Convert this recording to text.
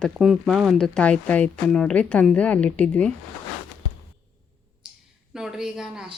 ಕುಂಕುಮ ಒಂದು ತಾಯ್ತ ಇತ್ತು ನೋಡ್ರಿ, ತಂದು ಅಲ್ಲಿಟ್ಟಿದ್ವಿ ನೋಡ್ರಿ. ಈಗ.